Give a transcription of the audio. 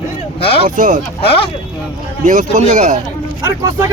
হ্যাঁ? করছো? হ্যাঁ। বিয়ে করছো কোন জায়গা?